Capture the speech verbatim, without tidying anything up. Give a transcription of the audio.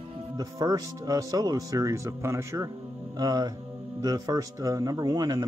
The first uh, solo series of Punisher, uh, the first uh, number one in the